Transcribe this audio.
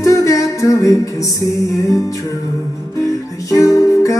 Together we can see it through. You've got.